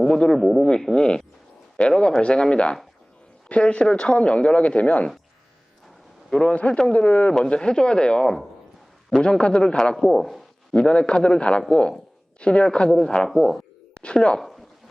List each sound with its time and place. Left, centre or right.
0.1 s speech: left
0.3 s speech: centre
0.9 s a man's voice: centre
6.4 s a man's voice: left
9.9 s speech: centre
10.8 s a man's voice: left; by 13.6 s centre
14.0 s speech: centre
14.3 s speech: centre